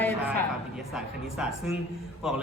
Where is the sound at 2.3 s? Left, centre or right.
Centre.